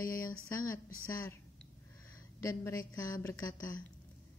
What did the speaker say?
Yang sangat besar. Dan mereka berkata,